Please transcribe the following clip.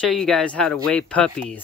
Show you guys how to weigh puppies.